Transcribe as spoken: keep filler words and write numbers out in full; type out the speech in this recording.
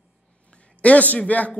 Estiver